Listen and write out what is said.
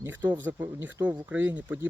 Ніхто в Україні подібного.